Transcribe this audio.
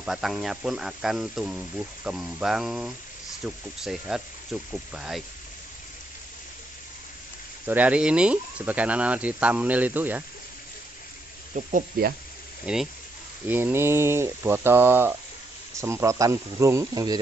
Batangnya pun akan tumbuh kembang cukup sehat, cukup baik. Sore hari ini sebagai anak-anak di thumbnail itu ya, cukup ya. Ini botol semprotan burung yang bisa.